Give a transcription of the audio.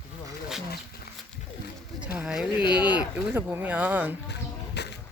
자, 여기서 보면.